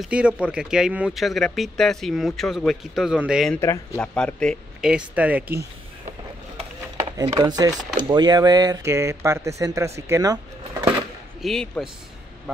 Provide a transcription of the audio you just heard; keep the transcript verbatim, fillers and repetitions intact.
Tiro porque aquí hay muchas grapitas y muchos huequitos donde entra la parte esta de aquí. Entonces voy a ver qué partes entran y qué no. Y pues.